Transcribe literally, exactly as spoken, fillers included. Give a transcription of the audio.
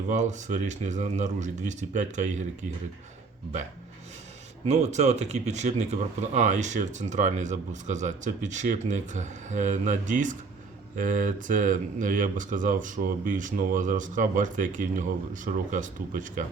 Вал сферичний наружі двісті п'ять K Y Y B. Ну, це отакі підшипники пропоную. А, і ще в центральний забув сказати. Це підшипник е, на диск. Е, Це, я би сказав, що більш нового зразка. Бачите, який в нього широка ступичка.